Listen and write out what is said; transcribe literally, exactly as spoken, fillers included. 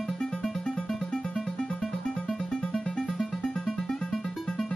(no speech)